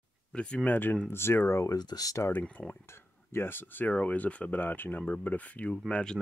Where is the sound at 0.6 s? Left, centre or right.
Left.